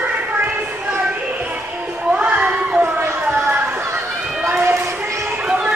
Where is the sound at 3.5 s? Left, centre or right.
Right.